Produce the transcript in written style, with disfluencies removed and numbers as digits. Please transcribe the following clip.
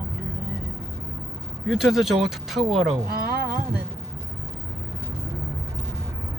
유턴해서 저거 타고 가라고. 아, 네.